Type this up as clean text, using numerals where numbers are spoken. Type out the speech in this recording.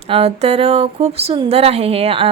तर खूप सुंदर आहे हे.